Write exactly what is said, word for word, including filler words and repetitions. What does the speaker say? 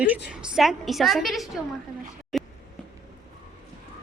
Üç. Sen İsa sen. Ben bir istiyorum arkadaşlar.